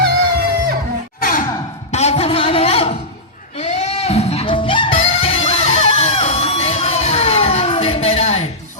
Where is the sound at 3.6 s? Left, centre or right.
Left.